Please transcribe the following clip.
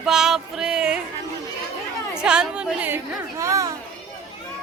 बापरे, छान बनले. हा.